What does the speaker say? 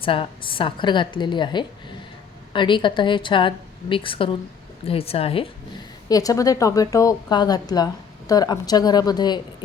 साखर घातलेली आहे आणि आता हे छान मिक्स करून घ्यायचं आहे. याच्यामध्ये टोमॅटो का घातला, तर आमच्या घरामध्ये.